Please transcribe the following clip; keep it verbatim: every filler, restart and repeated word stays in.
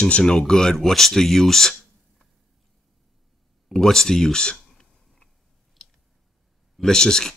Are no good. What's the use? What's the use? Let's just